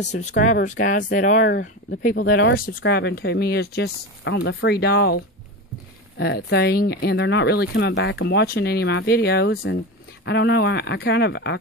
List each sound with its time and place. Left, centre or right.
0.0 s speech: left